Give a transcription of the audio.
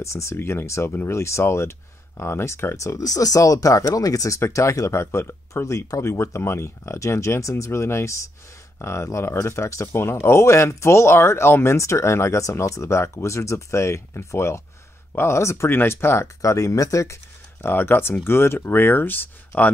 Since the beginning, so been really solid. Nice card. So this is a solid pack. I don't think it's a spectacular pack, but probably worth the money. Jan Jansen's really nice. A lot of artifact stuff going on. Oh, and full art Elminster. And I got something else at the back. Wizards of Thay in foil. Wow, that was a pretty nice pack. Got a mythic. Got some good rares.